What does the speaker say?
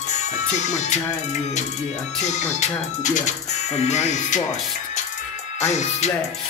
I take my time, yeah, I take my time, yeah. I'm running fast. I am Flash.